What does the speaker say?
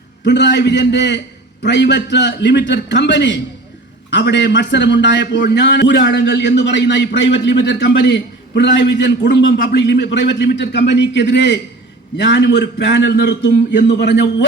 പിണറായി വിജയന്റെ private limited company അവിടെ മത്സരമുണ്ടായപ്പോൾ ഞാൻ ഊരാളുങ്കൽ എന്ന് പറയുന്ന ഈ private limited company, Pinarayi Vijayan കുടുംബം പ്രൈവറ്റ് ലിമിറ്റഡ് കമ്പനിക്കെതിരെ ഞാനും ഒരു പാനൽ നിർത്തും എന്ന് പറഞ്ഞ.